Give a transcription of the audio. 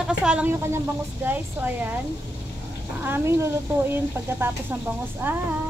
Nakasalang yung kanyang bangus, guys. So, ayan. Ang aming lulutuin pagkatapos ng bangus.